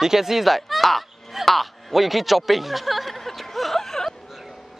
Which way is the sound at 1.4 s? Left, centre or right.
Centre.